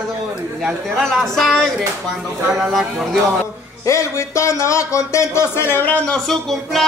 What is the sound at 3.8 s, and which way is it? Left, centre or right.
Speech, left.